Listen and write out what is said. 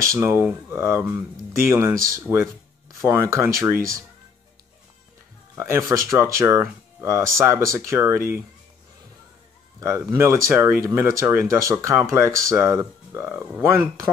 Dealings with foreign countries, infrastructure, cybersecurity, military, the military industrial complex, the 1.